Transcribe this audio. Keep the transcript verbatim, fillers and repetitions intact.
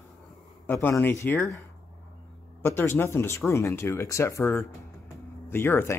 Up underneath here, but there's nothing to screw them into except for the urethane.